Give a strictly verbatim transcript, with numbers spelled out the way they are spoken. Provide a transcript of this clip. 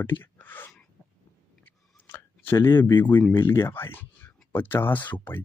ठीक है। चलिए बिग विन मिल गया भाई, पचास रुपये।